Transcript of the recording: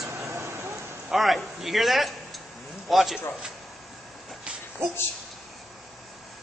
All right, you hear that? Watch it.